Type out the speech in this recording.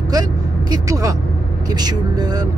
كان كيتلغى، كيمشيو.